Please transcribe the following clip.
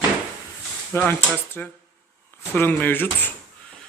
Ve ankastre fırın mevcut.